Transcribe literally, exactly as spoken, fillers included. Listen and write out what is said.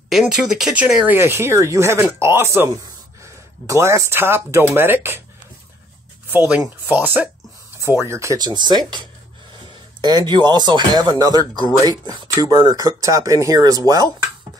Into the kitchen area here, you have an awesome glass top Dometic folding faucet for your kitchen sink. And you also have another great two burner cooktop in here as well.